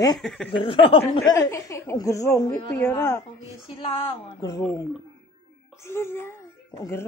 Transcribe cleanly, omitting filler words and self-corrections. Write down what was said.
Gerung. Gerung iki piye ora? Silau. Gerung. Silau. Kok gerung?